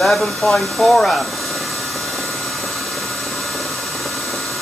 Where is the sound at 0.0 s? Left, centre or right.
Centre.